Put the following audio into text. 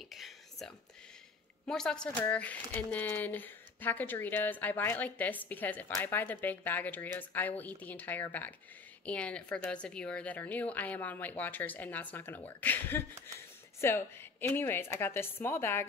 So more socks for her. And then pack of Doritos. I buy it like this because if I buy the big bag of Doritos, I will eat the entire bag. And for those of you that are new, I am on Weight Watchers and that's not gonna work. So anyways, I got this small bag.